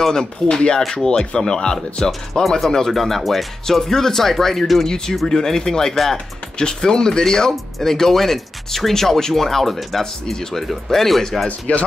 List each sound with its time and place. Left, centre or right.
0.0 s speech: centre
2.6 s speech: centre
11.4 s speech: left